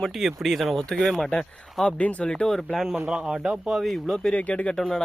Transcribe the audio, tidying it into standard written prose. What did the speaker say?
மட்டும் எப்படி இதை நான் ஒத்துக்கவே மாட்டேன் அப்படின்னு சொல்லிட்டு ஒரு பிளான் பண்ணுறான். அடப்பாவி, இவ்வளோ பெரிய கேடு கட்டணும்டா.